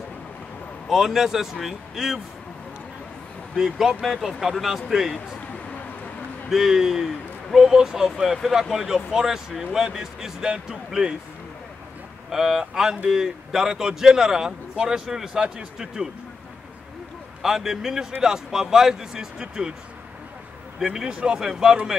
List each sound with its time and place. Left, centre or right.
0.8 s a man's voice: centre
3.5 s a man's voice: centre
6.5 s speech: centre
12.3 s speech: centre
17.4 s speech: centre
20.8 s speech: centre